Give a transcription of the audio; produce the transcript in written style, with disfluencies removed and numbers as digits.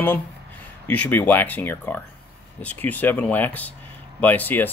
You should be waxing your car. This Q7 wax by CSI.